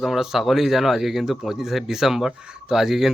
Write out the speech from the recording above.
তোমরা সকলেই জানো আজকে কিন্তু 25শে ডিসেম্বর। তো আজকে কিন্তু